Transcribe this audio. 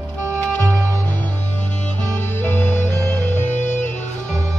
(no speech)